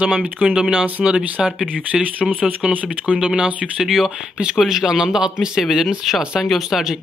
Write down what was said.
Zaman Bitcoin dominansında da bir sert bir yükseliş durumu söz konusu. Bitcoin dominansı yükseliyor. Psikolojik anlamda 60 seviyelerini şahsen gösterecek.